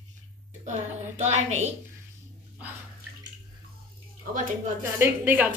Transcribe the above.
哆啦美，我幫整個。呢嚿。